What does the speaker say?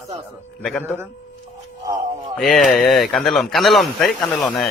দেখেন তো। এ কান্দেলন কান্দেলন, তাই কান্দেলন।